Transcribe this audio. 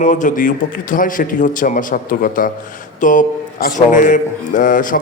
যদি উপকৃত হয় সেটি হচ্ছে আমার সার্থকতা। তো আসলে সব।